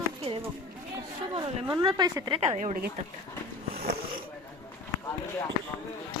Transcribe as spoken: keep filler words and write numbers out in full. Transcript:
केले बघ, कसं बनवलंय, म्हणून पैसे तरी त्याला एवढे घेतात.